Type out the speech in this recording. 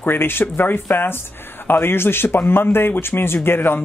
They ship very fast. They usually ship on Monday, which means you get it on